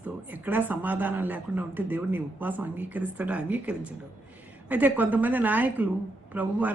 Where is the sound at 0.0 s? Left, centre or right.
Centre.